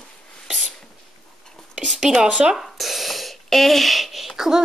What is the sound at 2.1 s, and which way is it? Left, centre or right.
Speech, right.